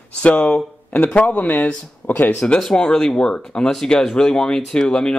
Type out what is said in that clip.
So, and the problem is, okay, so this won't really work unless you guys really want me to. Let me know.